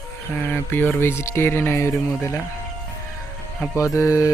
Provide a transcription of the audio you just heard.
Pure വെജിറ്റേറിയനായ ഒരു മുതല. അപ്പോൾ അത്